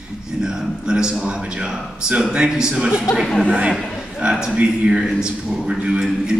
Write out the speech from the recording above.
And let us all have a job. So thank you so much for taking the night to be here and support what we're doing.